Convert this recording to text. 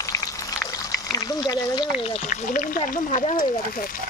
একদম গেজা গেজা হয়ে গেছে, এগুলো কিন্তু একদম ভাজা হয়ে গেছে সব।